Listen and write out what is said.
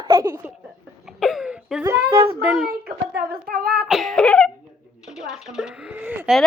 Я записав Маленька буде виставати. Будь ласка, мама.